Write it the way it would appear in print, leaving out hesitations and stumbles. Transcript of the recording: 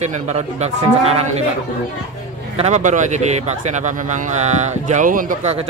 Dan baru divaksin sekarang ini baru. Kenapa baru aja divaksin? Apa memang jauh untuk ke